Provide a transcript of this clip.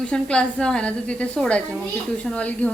Tuition class जो आहे ना, तो तिथे सोडायचं. मग ते ट्युशनवाले घेऊन.